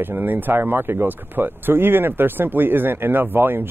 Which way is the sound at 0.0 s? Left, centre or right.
Right.